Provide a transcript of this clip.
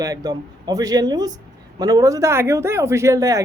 একদম official news, মানে ওরা যদি আগেও দেয় অফিসিয়ালটাই আগে।